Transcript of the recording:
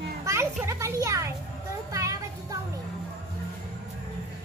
পাল সরে পালিয়ে আয়, তোর পায়ে আবার জুতাও নেই।